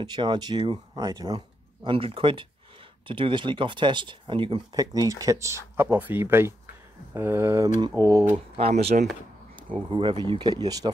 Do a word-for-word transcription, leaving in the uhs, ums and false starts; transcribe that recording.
Charge you, I don't know, hundred quid to do this leak off test, and you can pick these kits up off eBay um, or Amazon or whoever you get your stuff.